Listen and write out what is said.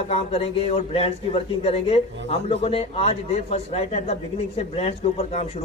काम करेंगे और ब्रांड्स की वर्किंग करेंगे। हम लोगों ने आज day first right at the beginning से ब्रांड्स के ऊपर काम शुरू।